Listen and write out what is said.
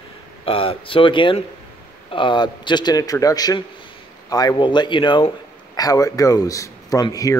So again, just an introduction. I will let you know how it goes from here.